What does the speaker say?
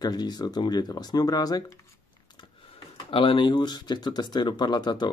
Každý si o tom udělejte vlastní obrázek. Ale nejhůř v těchto testech dopadla tato.